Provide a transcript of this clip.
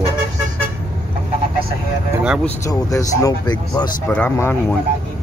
And I was told there's no big bus, but I'm on one.